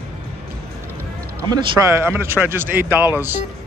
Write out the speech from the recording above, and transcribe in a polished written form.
I'm gonna try just $8.